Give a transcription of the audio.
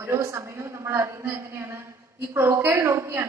ഓരോ സമയവും നമ്മൾ അറിയുന്നത് എങ്ങനെയാണ്? ഈ ക്ലോക്കേൽ നോക്കിയാണ്.